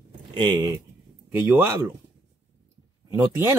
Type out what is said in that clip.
Que yo hablo. No tiene.